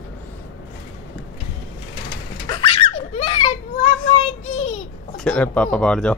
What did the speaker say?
कह रहे पापा बाहर जाओ।